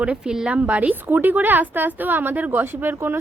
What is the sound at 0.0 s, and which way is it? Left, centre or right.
A woman's voice, centre.